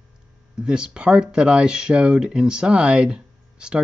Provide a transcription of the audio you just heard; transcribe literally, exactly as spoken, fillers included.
This part that I showed inside starts.